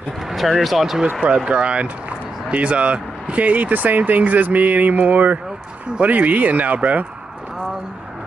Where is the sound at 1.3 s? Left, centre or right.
Right.